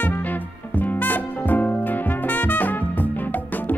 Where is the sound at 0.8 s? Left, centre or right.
Left.